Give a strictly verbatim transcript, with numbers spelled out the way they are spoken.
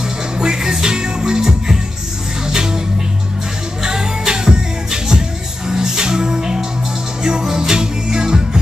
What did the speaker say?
We can speed up with the pace. I ain't never here to chase, but you. You gon' put me in my